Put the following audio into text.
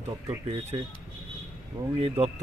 দপ্তর পেয়েছে এবং এই দপ্তর।